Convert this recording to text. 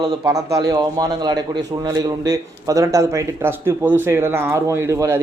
அல்லது பணத்தாலேயோ அவமானங்கள் அடையக்கூடிய சூழ்நிலைகள் உண்டு. 18வது பாயிண்ட், ட்ரஸ்ட்டு பொது சேவையிலெல்லாம் ஆர்வம் ஈடுபாடு.